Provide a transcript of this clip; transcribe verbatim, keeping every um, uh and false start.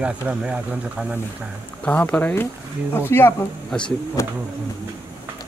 आश्रम है, आश्रम से खाना मिलता है। कहाँ पर है ये? ये रोड अस्सी पर। अस्सी रोड पर।